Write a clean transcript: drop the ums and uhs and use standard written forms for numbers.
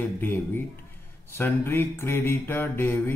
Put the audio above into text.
Debit, sundry creditor debit.